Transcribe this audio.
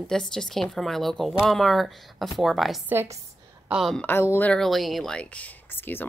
This just came from my local Walmart, a 4x6. I literally, like, excuse